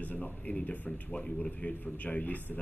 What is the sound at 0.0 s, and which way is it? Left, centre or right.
Speech, left.